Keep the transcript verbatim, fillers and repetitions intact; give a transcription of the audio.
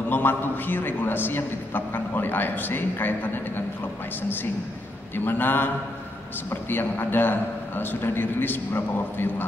Mematuhi regulasi yang ditetapkan oleh A F C kaitannya dengan club licensing, di mana seperti yang ada uh, sudah dirilis beberapa waktu yang lalu.